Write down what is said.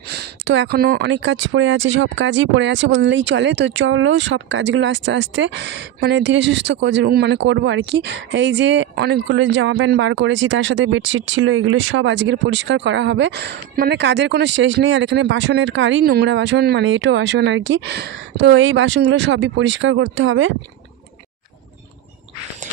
তো এখনও অনেক কাজ পড়ে আছে, সব কাজই পড়ে আছে বললেই চলে। তো চলো সব কাজগুলো আস্তে আস্তে মানে ধীরে সুস্থ মানে করবো আর কি। এই যে অনেকগুলো জামা প্যান্ট বার করেছি, তার সাথে বেডশিট ছিল, এগুলো সব আজকের পরিষ্কার করা হবে। মানে কাজের কোনো শেষ নেই। আর এখানে বাসনের কারি, নোংরা বাসন মানে এঁটো বাসন আর কি। তো এই বাসনগুলো সবই পরিষ্কার করতে হবে।